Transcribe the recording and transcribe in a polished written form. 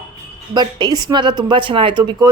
But taste ಮಾತ್ರ ತುಂಬ ಚೆನ್ನಾಗಿತ್ತು because.